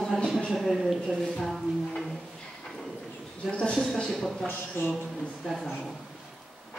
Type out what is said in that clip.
Żeby to wszystko się po prostu zgadzało.